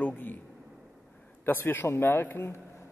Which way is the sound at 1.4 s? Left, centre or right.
Left.